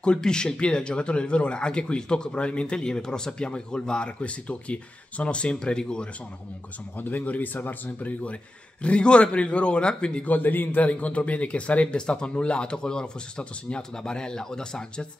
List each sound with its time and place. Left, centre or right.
0.0 s speech: centre
7.0 s speech: left
8.8 s speech: left
10.3 s speech: left; by 15.0 s centre